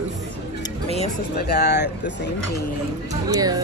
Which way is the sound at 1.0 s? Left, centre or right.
Left.